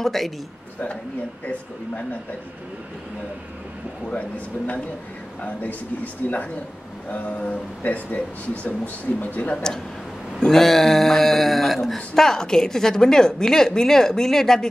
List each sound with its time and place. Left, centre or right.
0.0 s a man's voice: centre
4.1 s speech: left
10.4 s speech: centre